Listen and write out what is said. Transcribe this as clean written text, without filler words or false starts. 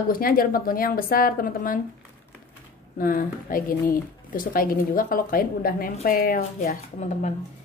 Bagusnya jarum pentulnya yang besar teman-teman. Nah kayak gini, tusuk kayak gini juga kalau kain udah nempel ya teman-teman.